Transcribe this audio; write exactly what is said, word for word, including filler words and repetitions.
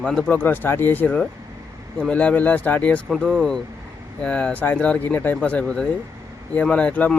మందు programme start చేసిర్రు. ఇక మెల్ల మెల్ల స్టార్ట్ చేసుకుంటూ ఆ, సాయంత్రం వరకు ఇన్నే టైం పాస్ అయిపోతుంది. ఇక మనం ఎట్లా.